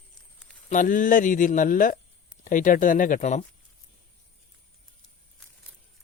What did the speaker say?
നല്ല രീതിയിൽ നല്ല ടൈറ്റായിട്ട് തന്നെ കെട്ടണം.